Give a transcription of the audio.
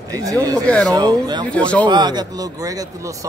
You don't look that old. Man, You're just older. I got the little gray, got the little